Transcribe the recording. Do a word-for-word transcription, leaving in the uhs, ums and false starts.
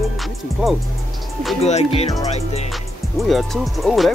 We too close. Look at that gator right there. We are too close. Oh, they.